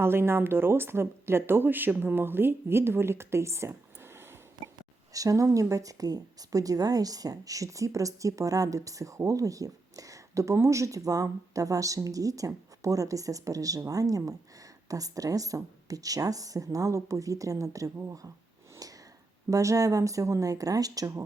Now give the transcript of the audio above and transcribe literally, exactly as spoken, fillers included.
Але й нам, дорослим, для того, щоб ми могли відволіктися. Шановні батьки, сподіваюся, що ці прості поради психологів допоможуть вам та вашим дітям впоратися з переживаннями та стресом під час сигналу повітряна тривога. Бажаю вам всього найкращого.